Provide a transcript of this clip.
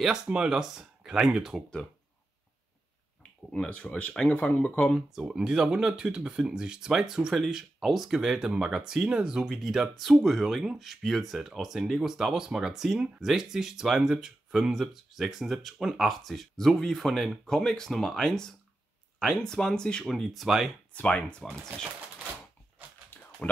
Erstmal das Kleingedruckte. Gucken, dass ich für euch eingefangen bekomme. So, in dieser Wundertüte befinden sich zwei zufällig ausgewählte Magazine sowie die dazugehörigen Spielset aus den Lego Star Wars Magazinen 60, 72, 75, 76 und 80 sowie von den Comics Nummer 1, 21 und die 2, 22. Und